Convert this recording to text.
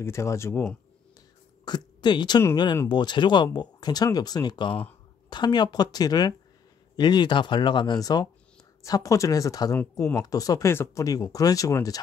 이렇게 돼가지고 그때 2006년에는 뭐 재료가 뭐 괜찮은 게 없으니까 타미야 퍼티를 일일이 다 발라가면서 사포질을 해서 다듬고 막 또 서페이서 뿌리고 그런 식으로 이제.